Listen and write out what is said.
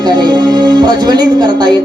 ठिकाणी प्रज्वलित करता येत.